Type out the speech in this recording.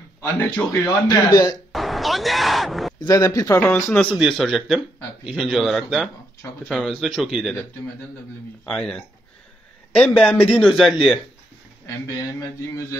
Anne çok iyi anne. Pil Zaten pil performansı nasıl diye soracaktım. Ha, pil İkinci olarak da. Çabuk. Pil performansı da çok iyi dedi. Demeden de bilemeyiz. Aynen. En beğenmediğin özelliği. En beğenmediğim özellik.